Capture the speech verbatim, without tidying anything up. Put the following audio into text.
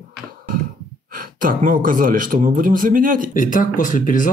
Так, мы указали, что мы будем заменять. Итак, после перезапуска.